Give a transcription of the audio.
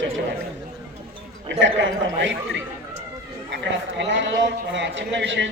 అంటే అక్కడ అంత మైత్రి. అక్కడ స్థలాల్లో మన చిన్న విషయం.